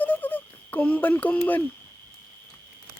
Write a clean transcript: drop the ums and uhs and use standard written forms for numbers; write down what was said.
കൊമ്പൻ കൊമ്പൻ.